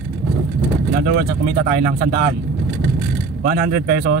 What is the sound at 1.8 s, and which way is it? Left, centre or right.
Speech, right.